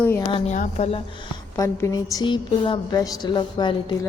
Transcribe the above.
ಯಾನ್ ಯಾಪಲ ಪನ್ಪಿನಿ ಚೀಪ್ಲ ಬೆಸ್ಟ್ಲ ಕ್ವಾಲಿಟಿಲ.